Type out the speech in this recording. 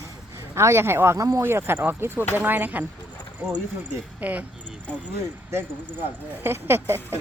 เอาอยากให้ออกน้ำมูอยู่หรอกขัดออกยูทูบจังน้อยนะคัน โอ้ยูทูบดิ เออ เอาคือแต่งตัวสุภาพแท้